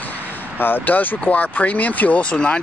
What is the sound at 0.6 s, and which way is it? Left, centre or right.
Speech, left.